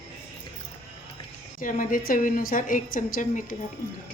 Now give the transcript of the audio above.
त्यामध्ये चवीनुसार 1 चमचा मीठ घालून घेतलं.